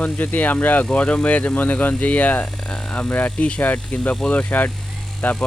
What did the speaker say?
এখন যদি আমরা গরমের মনে করেন যে আমরা টি শার্ট কিংবা পোলো শার্ট, তারপর।